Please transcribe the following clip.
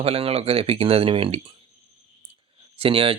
ഫലങ്ങളൊക്കെ ലഭിക്കുന്നതിന് വേണ്ടി ശനിയാഴ്ച.